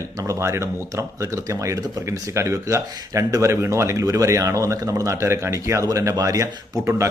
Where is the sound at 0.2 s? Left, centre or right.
Right.